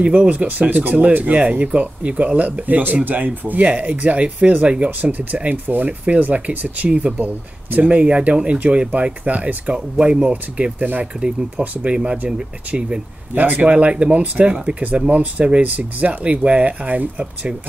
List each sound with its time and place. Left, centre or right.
0.0 s speech: right
5.7 s speech: right
6.9 s speech: centre
7.7 s speech: right
8.0 s speech: right
11.1 s speech: centre
11.6 s speech: right
11.9 s speech: centre
13.3 s speech: right
17.2 s speech: right